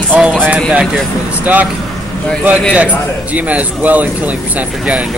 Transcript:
Oh, and back here for the stock. But G-Man is well in killing percent for Ganondorf.